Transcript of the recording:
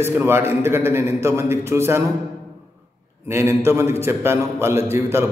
చేసుకుని వాడి, ఎందుకంటే నేను ఎంతోమందికి చూశాను, నేను ఎంతోమందికి చెప్పాను, వాళ్ళ జీవితాలు.